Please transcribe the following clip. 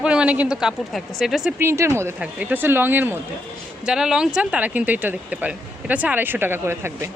পরিমাণে কিন্তু কাপড় থাকতেছে। এটা হচ্ছে প্রিন্টের মধ্যে থাকবে, এটা হচ্ছে লংয়ের মধ্যে। যারা লং চান তারা কিন্তু এটা দেখতে পারেন। এটা হচ্ছে 250 টাকা করে থাকবে।